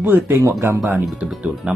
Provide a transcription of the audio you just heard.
Cuba tengok gambar ni betul-betul.